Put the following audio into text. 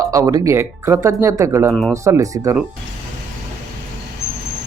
ಅವರಿಗೆ ಕೃತಜ್ಞತೆಗಳನ್ನು ಸಲ್ಲಿಸಿದರು.